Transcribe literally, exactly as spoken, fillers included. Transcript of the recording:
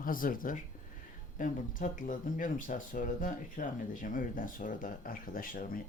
Hazırdır. Ben bunu tatlıladım. Yarım saat sonra da ikram edeceğim. Öğleden sonra da arkadaşlarımı.